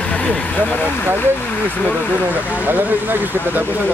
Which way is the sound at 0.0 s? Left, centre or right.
Left.